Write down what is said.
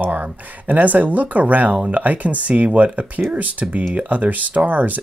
Arm. And as I look around, I can see what appears to be other stars.